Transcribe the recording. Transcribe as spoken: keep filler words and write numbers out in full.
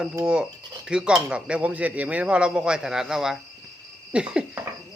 ผู้ถือกล้องดอกเดี๋ยวผมเสียเองไม่เพราะเราบ่ค่อยถนัดแล้ววะ